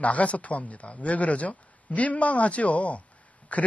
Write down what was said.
나가서 토합니다. 왜 그러죠? 민망하죠.